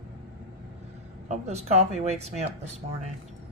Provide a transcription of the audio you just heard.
Hope this coffee wakes me up this morning.